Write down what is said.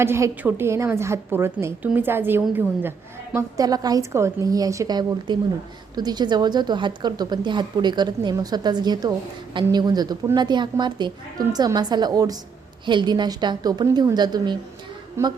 माझी हाईट छोटी आहे ना, माझा हात पुरत नाही, तुम्हीच आज येऊन घेऊन जा. मग त्याला काहीच कळत नाही, ही अशी काय बोलते म्हणून. तो तिच्याजवळ जातो, हात करतो, पण ती हात पुढे करत नाही. मग स्वतःच घेतो आणि निघून जातो. पुन्हा ती हाक मारते, तुमचं मसाला ओट्स हेल्दी नाश्ता तो पण घेऊन जा तुम्ही. मग.